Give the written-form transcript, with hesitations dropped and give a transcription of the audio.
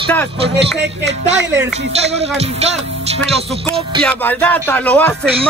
Porque sé que Tyler sí sabe organizar, pero su copia Valdata lo hace mal.